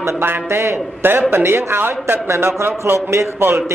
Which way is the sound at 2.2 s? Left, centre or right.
Right.